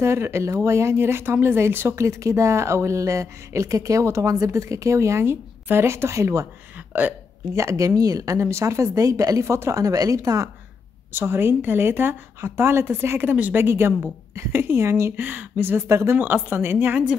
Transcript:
اللي هو يعني ريحته عامله زي الشوكليت كده أو الكاكاو، طبعا زبدة كاكاو يعني، فريحته حلوة. لا جميل. أنا مش عارفه إزاي بقالي فترة، أنا بقالي بتاع شهرين 3 حطاه على التسريحه كده مش باجي جنبه يعني مش بستخدمه أصلا لاني عندي.